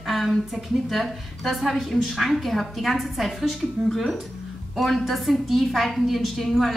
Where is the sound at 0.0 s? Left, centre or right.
Centre.